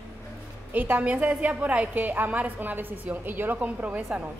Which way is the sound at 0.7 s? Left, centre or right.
Right.